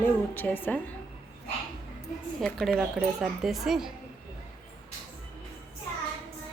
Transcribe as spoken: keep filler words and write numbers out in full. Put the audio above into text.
ఊడ్చేసా, ఎక్కడేవక్కడే సర్దేసి.